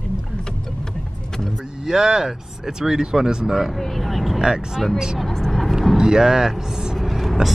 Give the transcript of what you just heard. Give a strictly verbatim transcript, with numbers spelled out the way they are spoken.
Yes, it's really fun, isn't it? I really like it. I really Excellent. want us to have fun. Yes. Let's